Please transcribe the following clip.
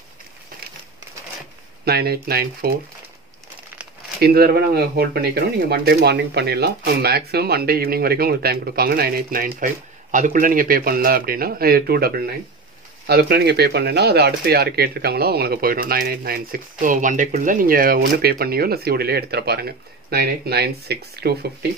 9894. இந்த தடவை நாங்கள் ஹோல்ட் பண்ணிக்கிறோம். நீங்கள் மண்டே மார்னிங் பண்ணிடலாம். Maximum Monday evening வரைக்கும் உங்களுக்கு டைம் கொடுப்பாங்க. 9895. அதுக்குள்ளே நீங்கள் பே பண்ணல அப்படின்னா 299. அதுக்குள்ளே நீங்கள் பே பண்ணலைன்னா அது அடுத்து யார் கேட்டிருக்காங்களோ அவங்களுக்கு போயிடும். 9896. ஸோ மண்டேக்குள்ளே நீங்கள் ஒன்று பே பண்ணியோ இல்லை சிஓடிலேயோ எடுத்துகிட்டு பாருங்கள். 9896 250.